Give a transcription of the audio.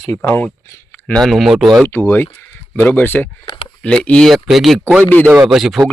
પાઉં નાનું મોટું આવતું હોય, બરોબર છે. એટલે એ એક ભેગી કોઈ બી દવા પછી ફૂગ.